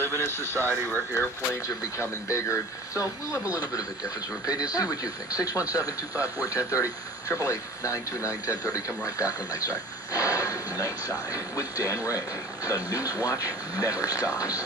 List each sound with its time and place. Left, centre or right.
0.0 s radio: left
0.8 s speech: left
2.0 s speech: left
4.7 s speech: left